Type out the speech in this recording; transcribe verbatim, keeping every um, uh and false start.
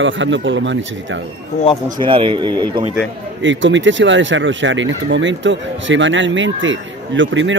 Trabajando por lo más necesitado. ¿Cómo va a funcionar el, el, el comité? El comité se va a desarrollar en este momento semanalmente. Lo primero